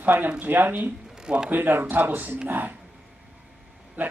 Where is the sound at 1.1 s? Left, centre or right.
Centre.